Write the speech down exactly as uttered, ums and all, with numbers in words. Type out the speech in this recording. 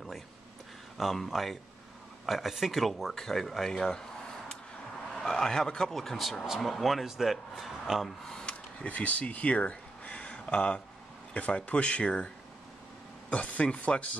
Um, I, I, I think it'll work. I, I, uh, I have a couple of concerns. One is that um, if you see here, uh, if I push here, the thing flexes.